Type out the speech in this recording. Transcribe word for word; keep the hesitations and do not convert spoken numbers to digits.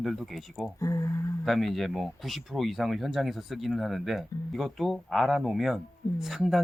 들도 계시고 음. 그다음에 이제 뭐 구십 퍼센트 이상을 현장에서 쓰기는 하는데 음. 이것도 알아놓으면 음. 상당히.